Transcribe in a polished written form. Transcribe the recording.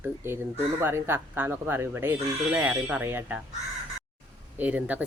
എരുന്ത് എന്ന് പറയും, കക്കാന്നൊക്കെ പറയും. ഇവിടെ എരുന്ത് എന്ന് ഏറെയും പറയാട്ടാ. എരുന്തൊക്കെ.